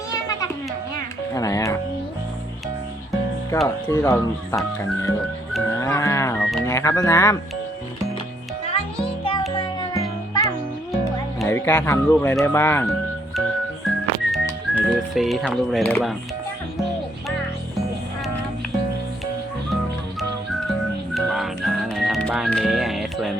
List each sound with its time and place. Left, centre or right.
0.1 s music: centre
3.9 s speech: centre
5.5 s livestock: centre
6.4 s music: centre
6.7 s speech: centre
8.6 s music: left
11.3 s speech: centre
13.8 s music: centre
20.7 s music: centre